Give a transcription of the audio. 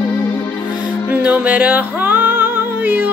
No matter how you